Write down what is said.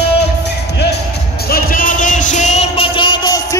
ये बचा दो शोर, बचा दो।